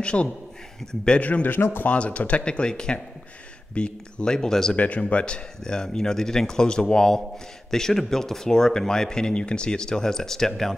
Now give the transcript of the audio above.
Bedroom, there's no closet, so technically it can't be labeled as a bedroom, but you know, they did enclose the wall. They should have built the floor up, in my opinion. You can see it still has that step down.